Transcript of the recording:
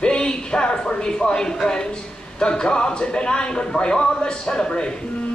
Be careful, me fine friends. The gods have been angered by all the celebrating.